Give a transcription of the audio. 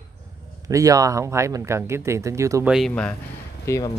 Lý do không phải mình cần kiếm tiền trên YouTube, mà khi mà